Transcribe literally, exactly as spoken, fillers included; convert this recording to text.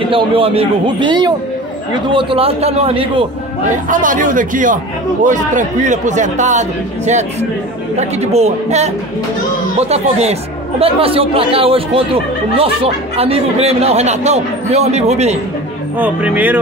Então, meu amigo Rubinho, e do outro lado tá meu amigo é, Amarildo aqui, ó. Hoje tranquilo, aposentado, certo? Tá aqui de boa. É botafoguense. Como é que vai ser o placar hoje contra o nosso amigo Grêmio, né, o Renatão, meu amigo Rubinho? Bom, primeiro.